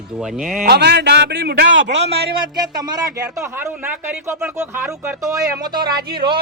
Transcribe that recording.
જુઓ ને. હવે ડાબડી મુઢા અભળો મારી વાત કે તમારા ઘેર તો હારું ના કરી કો, પણ કોઈક હારું કરતો હોય એમાં તો રાજી રહો.